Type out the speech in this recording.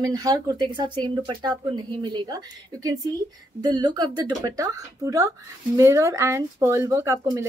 Mean हर कुर्ते के साथ सेम दुपट्टा आपको नहीं मिलेगा। You can see the look of the dupatta, पूरा mirror and pearl work आपको मिलेगा।